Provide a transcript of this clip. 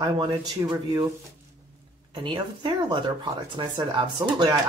I wanted to review any of their leather products. And I said, absolutely. I